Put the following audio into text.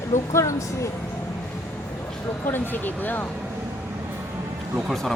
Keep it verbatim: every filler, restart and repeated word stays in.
로컬 음식, 로컬 음식이고요. 로컬 사람.